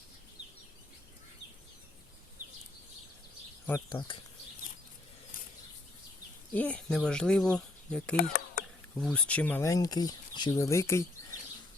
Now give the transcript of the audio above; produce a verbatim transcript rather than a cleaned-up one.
От так. І неважливо, який вус, чи маленький, чи великий.